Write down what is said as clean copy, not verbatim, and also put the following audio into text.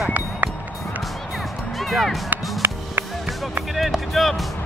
Good job. Here we go, kick it in. Good job.